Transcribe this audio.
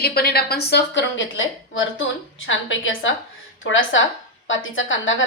Chilli paneer आपण सर्व करून घेतलंय. वरतून छानपैकी असा थोडासा पातीचा कांदा.